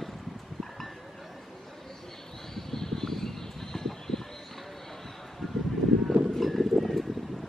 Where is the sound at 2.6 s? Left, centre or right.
Centre.